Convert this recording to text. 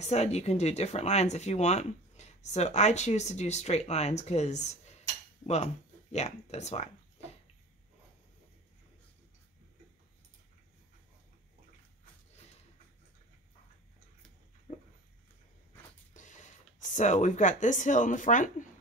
Said you can do different lines if you want. So I choose to do straight lines because, well, yeah, that's why. So we've got this hill in the front.